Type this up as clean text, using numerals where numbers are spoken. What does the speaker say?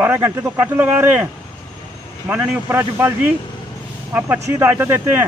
12 घंटे तो कट लगा रहे हैं। माननीय उपराज्यपाल जी, आप अच्छी हिदायतें देते हैं।